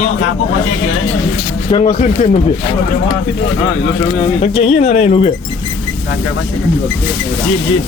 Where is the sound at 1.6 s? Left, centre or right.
Left.